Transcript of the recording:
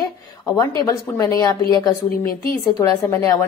और 1 टेबलस्पून मैंने यहाँ पे लिया कसूरी मेथी। इसे थोड़ा सा मैंने अवन